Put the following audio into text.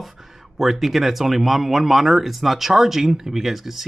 We're thinking it's only one monitor. It's not charging, if you guys can see.